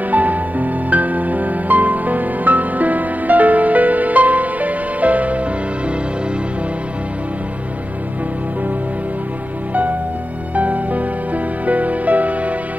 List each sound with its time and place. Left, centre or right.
0.1 s music: right
10.5 s music: right